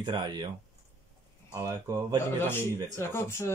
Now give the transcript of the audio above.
Mít rádi, jo. Ale jako vadí mě tam jiný věci. Jako.